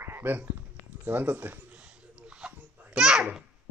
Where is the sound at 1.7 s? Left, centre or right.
Centre.